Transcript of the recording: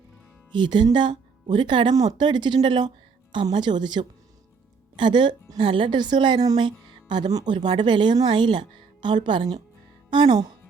ഇതെന്താ ഒരു കട മൊത്തം അടിച്ചിട്ടുണ്ടല്ലോ? അമ്മ ചോദിച്ചു. അത് നല്ല ഡ്രസ്സുകളായിരുന്നു അമ്മേ, അതും ഒരുപാട് വിലയൊന്നും ആയില്ല, അവൾ പറഞ്ഞു. ആണോ?